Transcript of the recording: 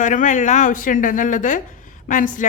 വെള്ളം ആവശ്യമുണ്ടെന്നുള്ളത് മനസ്സിലാക്കി.